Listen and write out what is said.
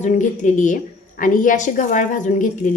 भाजून घेतलेली आहे आणि ही अशी गव्हाळ भाजून घेतलेली.